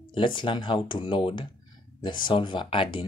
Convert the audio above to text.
Let's learn how to load the Soulver add-in